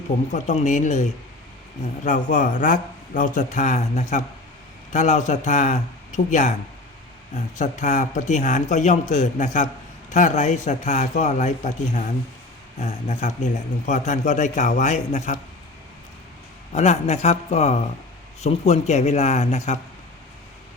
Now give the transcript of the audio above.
ผมก็ต้องเน้นเลย เราก็รักเราศรัทธานะครับ ถ้าเราศรัทธาทุกอย่าง ศรัทธาปฏิหารย์ก็ย่อมเกิดนะครับ ถ้าไร้ศรัทธาก็ไร้ปฏิหารย์ นะครับนี่แหละหลวงพ่อท่านก็ได้กล่าวไว้นะครับ เอาละนะครับก็สมควรแก่เวลานะครับ